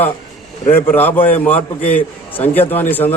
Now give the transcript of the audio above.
రేపు రాబోయే మార్పుకి సంకేతం అని.